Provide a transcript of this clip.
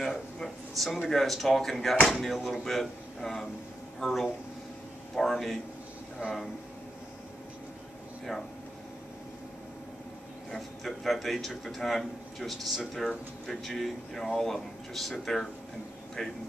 Some of the guys talking got to me a little bit. Hurdle, Barney, you know, that they took the time just to sit there, Big G, you know, all of them, just sit there, and Peyton.